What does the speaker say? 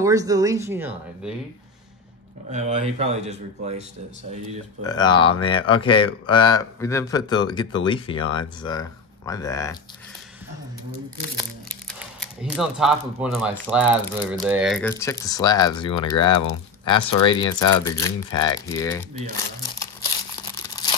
Where's the Leafeon, dude? Well, he probably just replaced it, so you just put it. Oh man. Okay. We didn't get the Leafeon, so my bad. I don't know where you put it at. He's on top of one of my slabs over there. Go check the slabs if you want to grab them. Astral Radiance out of the green pack here. Yeah.